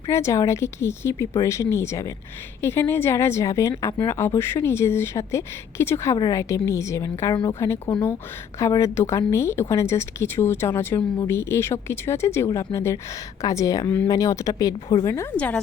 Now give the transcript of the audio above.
আপনারা যাওয়ার আগে কী কী প্রিপারেশন নিয়ে যাবেন? এখানে যারা যাবেন আপনারা অবশ্যই নিজেদের সাথে কিছু খাবারের আইটেম নিয়ে যাবেন, কারণ ওখানে কোনো খাবারের দোকান নেই। ওখানে জাস্ট কিছু চানাচুর, মুড়ি এইসব কিছু আছে যেগুলো আপনাদের কাজে মানে অতটা পেট ভরবে না। যারা।